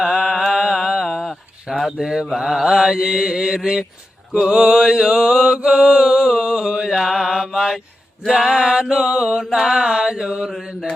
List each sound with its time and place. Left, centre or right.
0.1 s mantra: centre
1.7 s a sound: centre
2.0 s mantra: centre